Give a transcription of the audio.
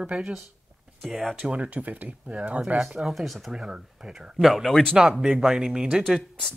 Pages? Yeah, 200, 250. Yeah, I don't think it's a 300 pager. No, it's not big by any means. It's